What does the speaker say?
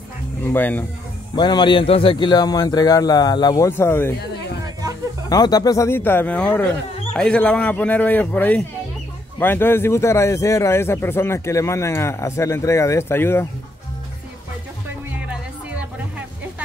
Bueno, María, entonces aquí le vamos a entregar la bolsa de... No, está pesadita, mejor ahí se la van a poner ellos por ahí. Va, entonces si gusta agradecer a esas personas que le mandan a hacer la entrega de esta ayuda. Sí, pues yo estoy muy agradecida por esta.